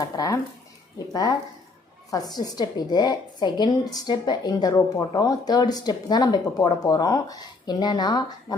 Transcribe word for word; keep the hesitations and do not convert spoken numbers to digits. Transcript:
காட்டுறேன். இப்போ first step இது, செகண்ட் ஸ்டெப் இந்த ரோ போட்டோம், தேர்ட் ஸ்டெப் தான் நம்ம இப்போ போட போகிறோம். என்னென்னா, நம்ம.